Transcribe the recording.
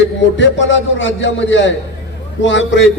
एक मोठेपणा जो राज्यामध्ये आहे तो हा प्रयत्न.